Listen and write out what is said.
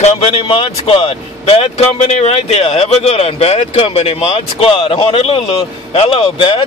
Company Mod Squad. Bad Company right there. Have a good one. Bad Company Mod Squad. Honolulu. Hello, Bad.